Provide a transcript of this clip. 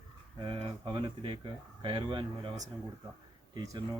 ഭവനത്തിലേക്ക് കയറുവാനുള്ളൊരവസരം കൊടുത്ത ടീച്ചറിനോട്.